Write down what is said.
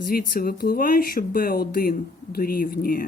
Звідси випливає, що B1 дорівнює.